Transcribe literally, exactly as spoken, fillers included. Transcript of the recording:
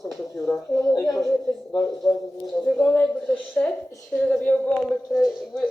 Są te pióra. No mówiłam, że to Ej, Bar- bardzo niedobre. Wygląda, jakby ktoś szedł i świeżo zabijał gołąby, które jakby.